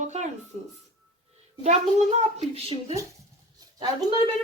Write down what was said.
Bakar mısınız? Ben bununla ne yapayım şimdi? Yani bunları benim